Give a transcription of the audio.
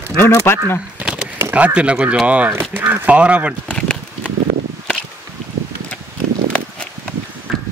No பாத்துனா. காத்து என்ன கொஞ்சம் பவரா பண்ண.